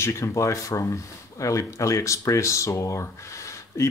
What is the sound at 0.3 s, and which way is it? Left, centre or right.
Speech, left.